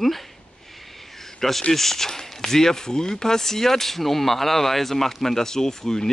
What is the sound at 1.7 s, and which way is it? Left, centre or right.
Speech, centre.